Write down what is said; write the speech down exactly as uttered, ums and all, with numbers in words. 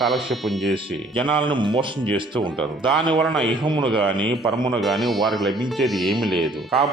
కాలక్షేపం చేసి జనాలను మోసం చేస్తూ ఉంటారు. దాని వలన ఇహమును గాని పరమును గాని వారికి లభించేది ఏమీ లేదు. కాబట్టి.